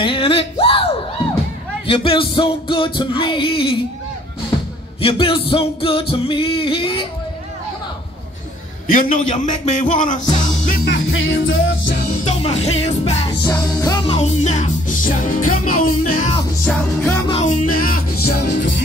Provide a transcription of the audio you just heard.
Minute. You've been so good to me. You've been so good to me. You know you make me wanna lift my hands up, throw my hands back. Come on now, come on now, come on now.